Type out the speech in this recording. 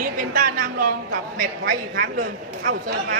นี้เป็นต้านางรองกับแมตช์พอยต์อีกครั้งหนึ่งเอ้าเสิร์ฟมา